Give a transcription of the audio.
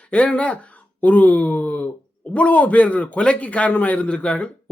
ஏன்னா ஒரு எவ்வளவோ பேர் கொலைக்கு காரணமாக இருந்திருக்கிறார்கள்.